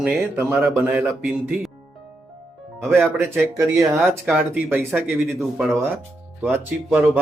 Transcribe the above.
ને તમારા બનાવેલા પિનથી. હવે આપણે ચેક કરીએ આ જ કાર્ડથી પૈસા કેવી રીતે ઉપાડવા. તો આ ચીપ વાળો.